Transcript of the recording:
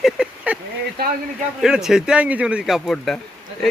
এটা ছেতে গেছে মনে হচ্ছে কাপড়টা।